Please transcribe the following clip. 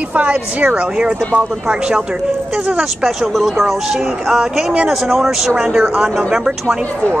50 here at the Baldwin Park Shelter. This is a special little girl. She came in as an owner surrender on November 24th.